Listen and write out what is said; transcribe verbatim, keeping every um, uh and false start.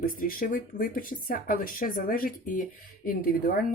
швидше випечеться, але ще залежить і індивідуально.